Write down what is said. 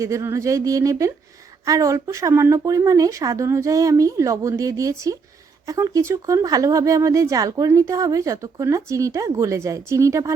নিজেদের অনুযায়ী দিয়ে নেবেন। আর অল্প সামান্য পরিমাণে স্বাদ অনুযায়ী আমি লবণ দিয়ে দিয়েছি। এখন কিছুক্ষণ ভালোভাবে আমাদের জাল করে নিতে হবে যতক্ষণ না চিনিটা গলে যায়। চিনিটা ভালো।